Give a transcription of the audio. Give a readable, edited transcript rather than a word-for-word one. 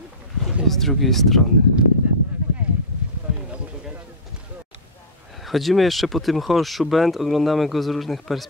I z drugiej strony. Chodzimy jeszcze po tym Horseshoe Bend, oglądamy go z różnych perspektyw.